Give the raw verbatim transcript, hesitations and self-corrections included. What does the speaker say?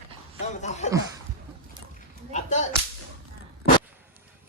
थांब, थांब. आता.